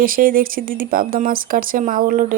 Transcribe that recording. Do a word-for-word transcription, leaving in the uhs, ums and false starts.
এসেই দেখছি দিদি পাবদা মাছ কাটছে। মা বললো।